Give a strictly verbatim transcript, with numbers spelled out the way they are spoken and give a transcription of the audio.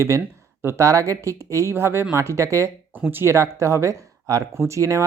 দেবেন। তো তার আগে ঠিক এইভাবে মাটিটাকে খুঁচিয়ে রাখতে হবে। আর খুঁচিয়ে নেওয়া।